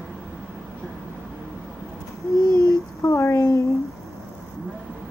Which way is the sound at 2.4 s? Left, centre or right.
Left.